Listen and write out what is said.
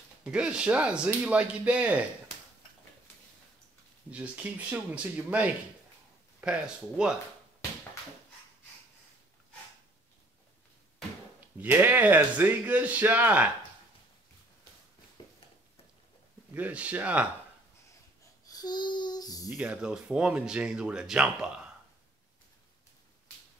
Good shot, Z. You like your dad. You just keep shooting till you make it. Pass for what? Yeah, Z, good shot. Good shot. You got those Foreman jeans with a jumper.